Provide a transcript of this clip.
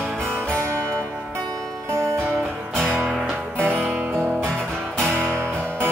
(no speech)